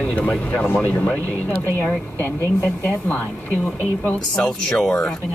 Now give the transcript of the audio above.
To make the kind of money you're making. So they are extending the deadline to April South Shore.